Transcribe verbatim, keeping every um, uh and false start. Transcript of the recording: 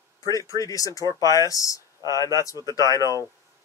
Pretty, pretty decent torque bias, uh, and that's with the dyno.